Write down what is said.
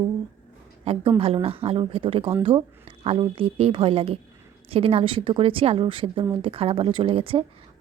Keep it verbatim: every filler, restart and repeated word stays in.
একদম ভালো না, আলুর ভেতরে গন্ধ, আলু দিতেই ভয় লাগে। সেদিন আলু সিদ্ধ করেছি, আলুর সেদ্ধর মধ্যে খারাপ আলু চলে গেছে।